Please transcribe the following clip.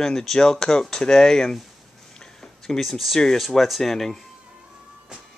Doing the gel coat today, and it's gonna be some serious wet sanding.